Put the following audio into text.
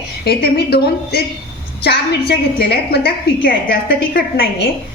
येथे मी 2 ते 4 मिरच्या घेतलेल्या आहेत, मग त्या फिक्या आहेत, जास्त तिखट नाही आहे.